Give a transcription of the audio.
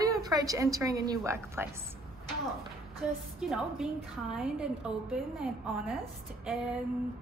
Do you approach entering a new workplace? Oh, just, you know, being kind and open and honest and